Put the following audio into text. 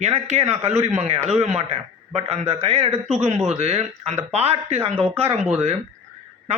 எனக்கே நான் கல்லூரி மங்க அழுவே மாட்டேன். பட் அந்த கயிறை எடுத்து தூக்கும்போது, அந்த பாட்டு அங்கே உட்காரும்போது.